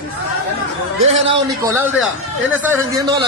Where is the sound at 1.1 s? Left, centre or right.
Right.